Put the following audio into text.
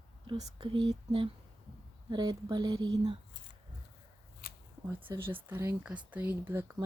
Розквітне Red Балеріна. Ой, це вже старенька стоїть Black.